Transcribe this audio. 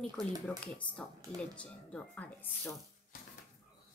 L'unico libro che sto leggendo adesso.